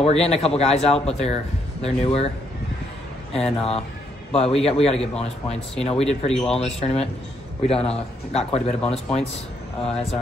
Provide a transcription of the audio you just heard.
We're getting a couple guys out, but they're newer, and but we got to get bonus points. You know, we did pretty well in this tournament. We got quite a bit of bonus points as